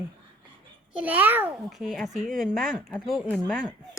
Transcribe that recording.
เห็นแล้ว โอเคเอาสีอื่นบ้างเอาลูกอื่นบ้าง